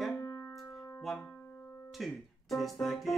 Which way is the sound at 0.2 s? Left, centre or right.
Left.